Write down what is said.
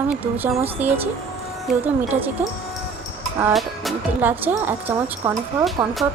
আমি 2 চামচ দিয়েছি, যেহেতু মিঠা চিকেন। আর লাগছে 1 চামচ কর্নফ্লাওয়ার। কর্নফ্লাওয়ার।